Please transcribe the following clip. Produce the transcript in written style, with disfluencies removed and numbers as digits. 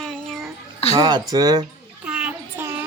Tha che.